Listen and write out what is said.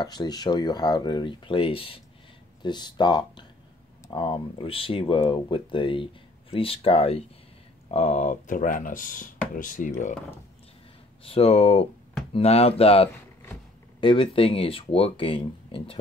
Actually show you how to replace this stock receiver with the FrSky Taranis receiver. So now that everything is working in